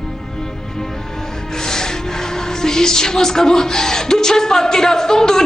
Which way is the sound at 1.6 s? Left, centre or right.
Centre.